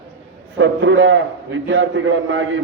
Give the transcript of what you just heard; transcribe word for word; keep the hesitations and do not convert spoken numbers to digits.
ಸದೃಢ ವಿದ್ಯಾರ್ಥಿಗಳನ್ನಾಗಿ.